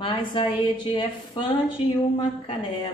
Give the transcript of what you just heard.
Mas a Ed é fã de uma canela.